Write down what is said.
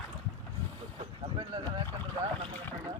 கம்பெனியில் எதுவும் வேக்கன் இருக்கா நம்ம கம்பெனியில்?